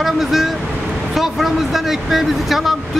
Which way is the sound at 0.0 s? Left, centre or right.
Centre.